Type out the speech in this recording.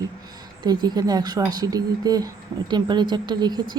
তো এই যেখানে 180 ডিগ্রিতে টেম্পারেচারটা রেখেছি।